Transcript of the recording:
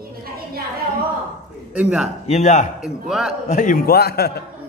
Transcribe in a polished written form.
Im à? Im ra. Im quá. Im quá.